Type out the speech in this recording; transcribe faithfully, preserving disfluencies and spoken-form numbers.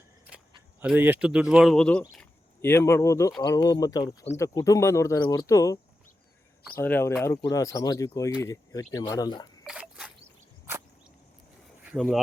ಅದೇ ಎಷ್ಟು ದುಡ್ಡು ಮಾಡ್ಬೋದು, ಏನು ಮಾಡ್ಬೋದು ಅವರು ಮತ್ತು ಅವ್ರ ಸ್ವಂತ ಕುಟುಂಬ ನೋಡ್ತಾರೆ ಹೊರತು, ಆದರೆ ಅವ್ರು ಯಾರೂ ಕೂಡ ಸಾಮಾಜಿಕವಾಗಿ ಯೋಚನೆ ಮಾಡಲ್ಲ. ನಮ್ಮ.